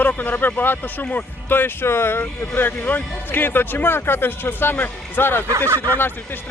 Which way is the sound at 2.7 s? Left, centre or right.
Left.